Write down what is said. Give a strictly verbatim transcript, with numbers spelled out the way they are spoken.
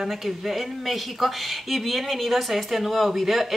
Que vive en México y bienvenidos a este nuevo video.